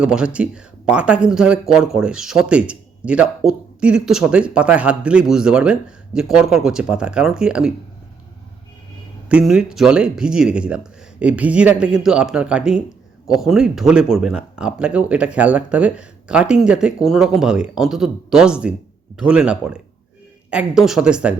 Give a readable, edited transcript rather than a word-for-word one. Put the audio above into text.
বসাচ্ছি। পাতা কিন্তু থাকবে কড়কড়ে সতেজ, যেটা অতিরিক্ত সতেজ, পাতায় হাত দিলেই বুঝতে পারবেন যে কড়কড় করছে পাতা। কারণ কি, আমি 3 মিনিট জলে ভিজিয়ে রেখেছিলাম। এই ভিজিয়ে রাখলে কিন্তু আপনার কাটিং কখনোই ঢলে পড়বে না। আপনাকেও এটা খেয়াল রাখতে হবে, কাটিং যাতে কোনো রকমভাবে অন্তত 10 দিন ঢলে না পড়ে, একদম সতেজ থাকবে।